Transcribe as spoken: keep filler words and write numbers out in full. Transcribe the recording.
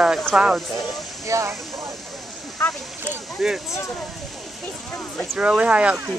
Uh, clouds. Yeah. It's really high up, people.